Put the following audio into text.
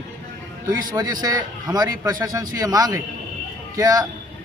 तो इस वजह से हमारी प्रशासन से ये मांग है क्या।